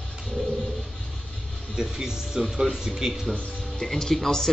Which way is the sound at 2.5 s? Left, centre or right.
Centre.